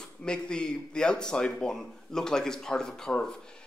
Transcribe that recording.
make the outside one look like it's part of a curve.